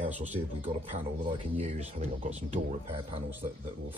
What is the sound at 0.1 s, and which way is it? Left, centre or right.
Speech, centre.